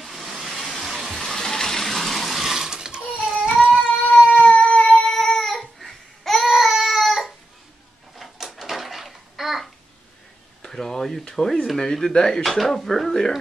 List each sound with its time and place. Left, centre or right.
0.0 s water: centre
3.2 s a sound: centre
4.2 s cat: left
5.0 s babbling: centre
6.5 s cat: centre
8.2 s a sound: centre
10.6 s a sound: centre
11.8 s speech: centre
12.4 s speech: centre